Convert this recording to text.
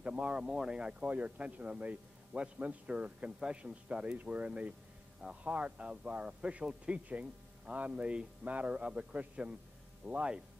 Tomorrow morning, I call your attention on the Westminster Confession Studies. We're in the heart of our official teaching on the matter of the Christian life.